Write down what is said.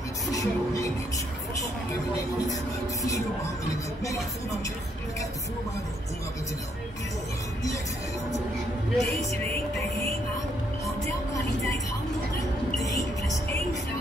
Met fysio meeneemservice. Daarmee neem je niet gebruikte fysiobehandelingen mee naar volgend jaar. Bekijk de voorwaarden op ohra.nl. Ohra, direct geregeld. Deze week bij HEMA, hotelkwaliteit handdoeken 3 plus 1 gratis.